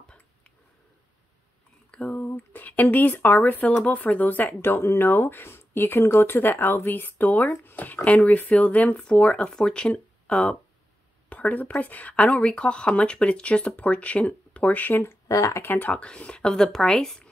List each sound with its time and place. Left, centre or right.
1.9 s speech: left
15.2 s speech: left
15.6 s speech: left
15.9 s speech: centre